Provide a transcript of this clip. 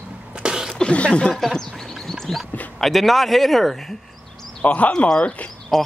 I did not hit her. Oh, hi, Mark. Oh,